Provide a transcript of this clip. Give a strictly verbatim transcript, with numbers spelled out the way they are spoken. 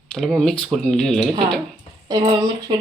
তাহলে মিক্স করে নিলে নাকি এটা? এইভাবে মিক্স করে।